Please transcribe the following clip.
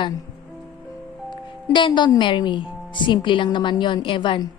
Then don't marry me. Simple lang naman yon, Evan.